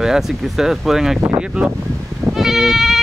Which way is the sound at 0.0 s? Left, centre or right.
Centre.